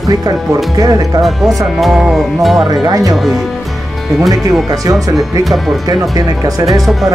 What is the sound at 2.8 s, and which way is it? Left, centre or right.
Speech, right.